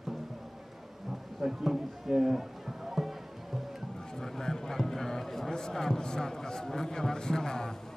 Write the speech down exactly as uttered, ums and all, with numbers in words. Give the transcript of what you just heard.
Na třetím místě. Na čtvrtém pak polská posádka z Polonia Varšava.